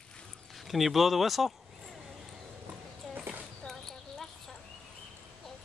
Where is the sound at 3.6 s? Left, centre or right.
Centre.